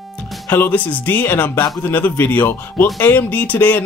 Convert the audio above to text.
Hello, this is D and I'm back with another video. Well, AMD today